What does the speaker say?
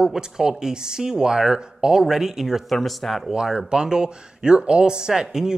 What's called a C wire already in your thermostat wire bundle, you're all set and you